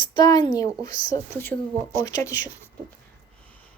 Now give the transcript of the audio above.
Останнє, все тут що було. О, в чаті що тут.